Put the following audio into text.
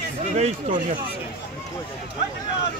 Sve isto mjesto.